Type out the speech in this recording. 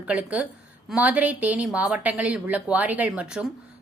பொருட்களுக்கு மதுரை, தேனி மாவட்டங்களில் உள்ள குவாரிகள் மற்றும்